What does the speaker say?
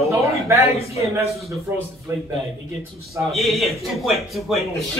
The only bag you can't mess with is the Frosted Flake bag. They get too solid. Yeah, too quick, too quick.